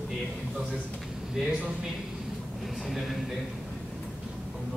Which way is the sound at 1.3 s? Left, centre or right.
Centre.